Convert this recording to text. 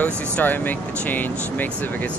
Those who start and make the change make civic.